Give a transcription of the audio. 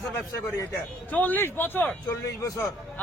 ব্যবসা করি এটা। 40 বছর? 40 বছর।